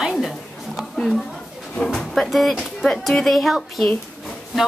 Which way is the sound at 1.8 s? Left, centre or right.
Centre.